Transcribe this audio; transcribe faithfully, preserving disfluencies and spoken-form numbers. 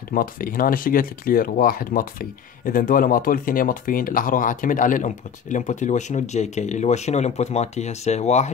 مطفي. هنا أنا شقيت ال clear؟ واحد مطفي. إذا ذولا ما طول اثنين مطفيين، راح أروح اعتمد على ال input. ال input اللي هو شنو؟ ال JK. اللي هو شنو ال input مالتي هسه؟ واحد.